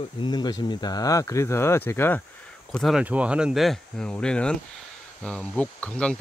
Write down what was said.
있는 것입니다. 그래서 제가 고산을 좋아하는데 올해는 목 건강.